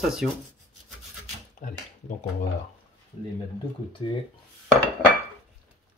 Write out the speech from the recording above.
Allez, donc on va les mettre de côté.